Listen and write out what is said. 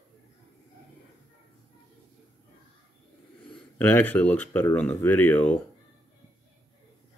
It actually looks better on the video.